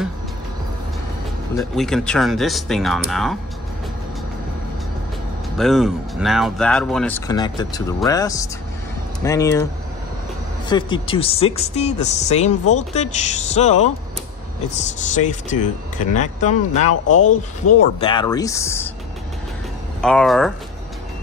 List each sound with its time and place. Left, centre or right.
1.6 s speech: centre
5.6 s speech: centre
10.7 s speech: centre
17.2 s speech: left
18.0 s speech: centre
20.0 s speech: centre